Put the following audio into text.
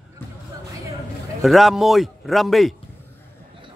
Ramoy Rambi.